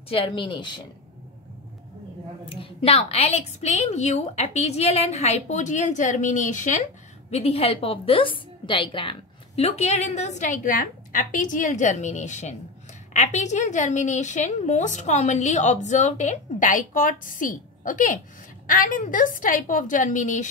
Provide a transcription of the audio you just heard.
Germination. Now, I'll explain you epigeal and hypogeal germination with the help of this diagram. Look here in this diagram, epigeal germination. Epigeal germination most commonly observed in dicot seed. Okay. And in this type of germination,